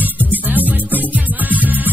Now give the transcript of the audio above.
Daawwadhu namaa.